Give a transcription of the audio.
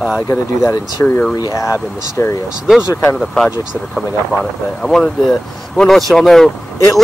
Going to do that interior rehab and the stereo. So those are kind of the projects that are coming up on it. But I wanted to let y'all know it.